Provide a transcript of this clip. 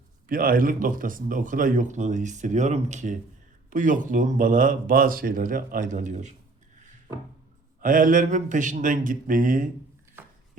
Bir ayrılık noktasında o kadar yokluğunu hissediyorum ki bu yokluğum bana bazı şeyleri aynalıyor. Hayallerimin peşinden gitmeyi,